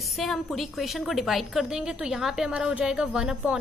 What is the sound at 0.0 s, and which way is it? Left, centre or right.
A woman's voice, centre.